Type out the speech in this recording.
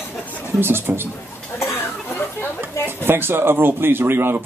Who's this person? Thanks overall, please, a really round of applause.